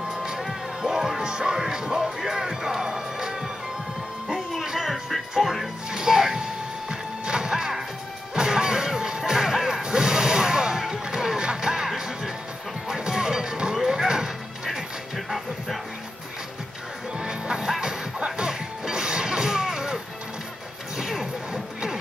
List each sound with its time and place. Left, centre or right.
0.4 s music: centre
1.2 s music: centre
4.7 s music: centre
5.9 s music: centre
8.4 s a sound: centre
9.2 s smash: centre
11.1 s music: centre
15.1 s music: centre
17.2 s music: centre
21.0 s smash: centre